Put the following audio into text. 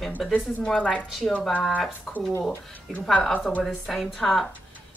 But this is more like chill vibes, cool. You can probably also wear the same top.